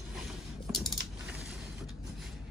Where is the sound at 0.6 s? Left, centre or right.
Centre.